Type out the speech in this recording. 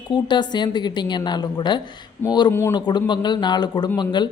கூட்டாக சேர்ந்துக்கிட்டிங்கன்னாலும் கூட ஒரு 3 குடும்பங்கள் 4 குடும்பங்கள்.